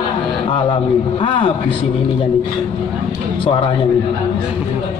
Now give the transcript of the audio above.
alamin. Habis ini ininya nih, suaranya nih.